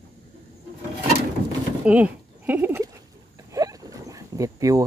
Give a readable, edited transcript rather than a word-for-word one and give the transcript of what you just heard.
เบ็ดปิว